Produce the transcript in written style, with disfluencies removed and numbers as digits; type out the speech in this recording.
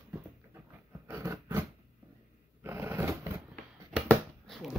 This one.